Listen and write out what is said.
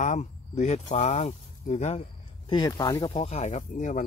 มหรือเห็ดฟางหรือถ้าที่เห็ดฟางนี่ก็เพาะขายครับเนี่ยมัน